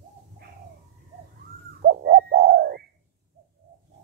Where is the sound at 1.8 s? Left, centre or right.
Right.